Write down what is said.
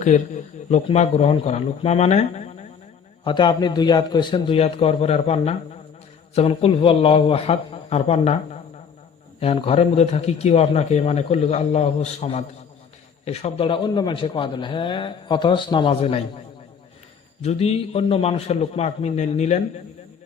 লোকমা গ্রহণ করা। লোকমা মানে হয়তো আপনি দুই হাত কইছেন, দুই হাত করার পরে আর পান না। যেমন কুল হুয়াল্লাহু আহাদ আর পান না। এখন ঘরের মধ্যে থাকি কেউ আপনাকে মানে করলো আল্লাহ সামাদ, এই শব্দটা অন্য মানুষে কোয়া দিল, হ্যাঁ, অথচ নামাজে নাই। যদি অন্য মানুষের লোকমা আপনি নিলেন।